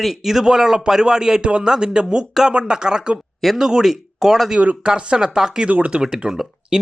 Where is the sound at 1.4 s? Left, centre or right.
Right; by 4.5 s centre.